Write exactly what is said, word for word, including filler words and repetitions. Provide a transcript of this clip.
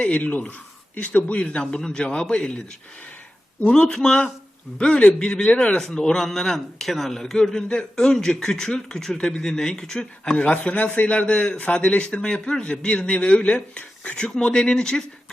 elli olur. İşte bu yüzden bunun cevabı ellidir. Unutma, böyle birbirleri arasında oranlanan kenarlar gördüğünde önce küçült, küçültebildiğinde en küçült. Hani rasyonel sayılarda sadeleştirme yapıyoruz ya, bir nevi öyle küçük modelini çiz.